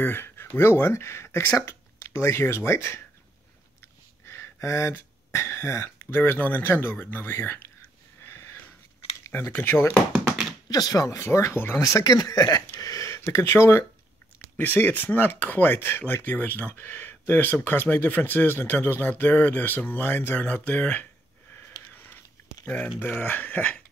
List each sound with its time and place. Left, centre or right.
0.0 s speech: left
3.8 s a sound: left
6.1 s speech: left
8.3 s sniff: left
9.5 s speech: left
10.7 s speech: left
11.1 s speech: left
11.8 s speech: left
12.8 s a sound: left
13.2 s speech: left
14.6 s speech: left
21.9 s a sound: left
22.9 s speech: left